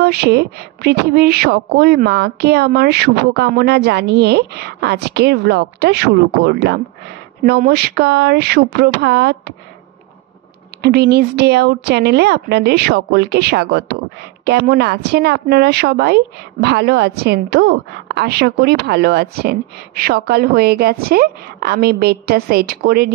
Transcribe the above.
দিবসে পৃথিবীর সকল মাকে আমার শুভকামনা জানিয়ে আজকের ভ্লগটা শুরু করলাম। নমস্কার, সুপ্রভাত। রিনিস ডে আউট চ্যানেলে আপনাদের সকলকে স্বাগত। কেমন আছেন আপনারা সবাই? ভালো আছেন তো? আশা করি ভালো আছেন। সকাল হয়ে গেছে, আমি বেডটা সেট করে।